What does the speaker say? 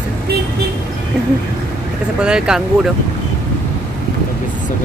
Que se pone el canguro.